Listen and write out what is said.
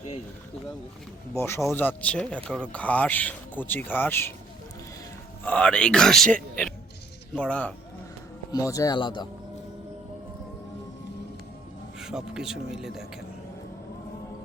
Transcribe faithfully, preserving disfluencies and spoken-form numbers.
বসাও যাচ্ছে, একেবারে ঘাস, কচি ঘাস। আর এই ঘাসে বড়া মজাই আলাদা। সব কিছু মিলে দেখেন।